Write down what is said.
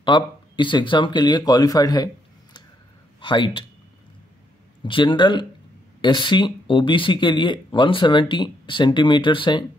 आप इस एग्ज़ाम के लिए क्वालिफाइड है। Height general SC OBC के लिए 170 सेंटीमीटर्स हैं।